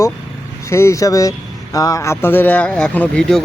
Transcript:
সেই হিসাবে আপনাদের এখনও ভিডিও।